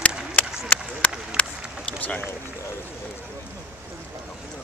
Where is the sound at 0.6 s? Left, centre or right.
Left.